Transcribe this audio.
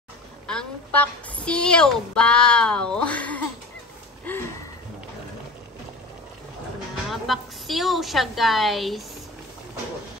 Ang paksiw, baw. Na, paksiw siya, guys.